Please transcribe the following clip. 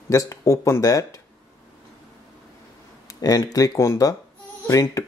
Just open that and click on the print